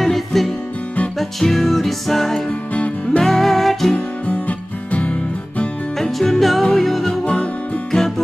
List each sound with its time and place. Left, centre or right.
0.0 s music: centre
2.7 s music: left
3.2 s music: centre
3.9 s music: left
5.9 s music: centre
7.1 s music: left